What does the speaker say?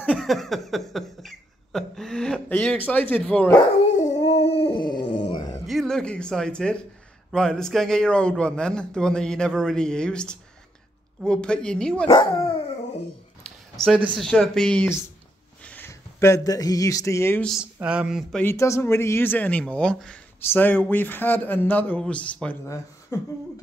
Are you excited for it? You look excited. Right, let's go and get your old one then, the one that you never really used. We'll put your new one in. So this is Sherpy's bed that he used to use, but he doesn't really use it anymore. So we've had another... Oh, was the spider there?